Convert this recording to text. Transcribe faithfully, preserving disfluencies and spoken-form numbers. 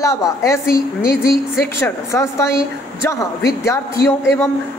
अलावा ऐसी निजी शिक्षण संस्थाएं जहां विद्यार्थियों एवं।